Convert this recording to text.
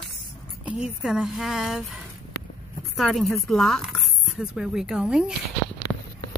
He's gonna have, starting his locks is where we're going.